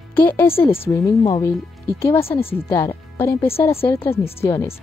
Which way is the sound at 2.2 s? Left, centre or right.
Left.